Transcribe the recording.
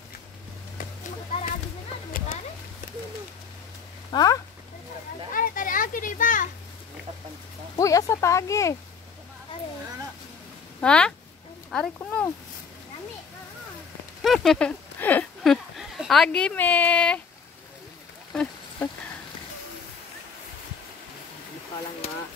Ha? Are tadi agi di ba? Uy, asa ta agi? Ha? Ari kuno. Agi me. Mukha lang nga.